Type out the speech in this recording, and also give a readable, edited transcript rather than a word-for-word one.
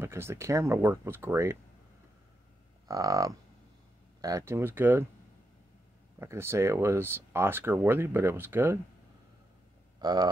Because the camera work was great. Acting was good. I'm not going to say it was Oscar worthy, but it was good.